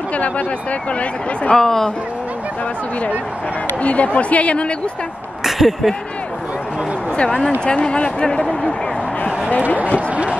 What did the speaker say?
Porque la va a arrastrar con esa cosa. Oh. La va a subir ahí. Y de por sí a ella no le gusta. Se van a anchar nomás la planta.